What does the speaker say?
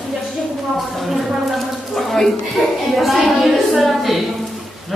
Ai. Sí.